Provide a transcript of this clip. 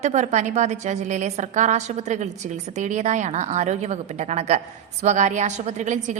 പേർ പനി ബാധിച്ച് ജില്ലയിലെ സർക്കാർ ആശുപത്രികളിൽ ചികിത്സ തേടിയതായാണ് ആരോഗ്യവകുപ്പിന്റെ കണക്ക്. സ്വകാര്യ ആശുപത്രികളിൽ.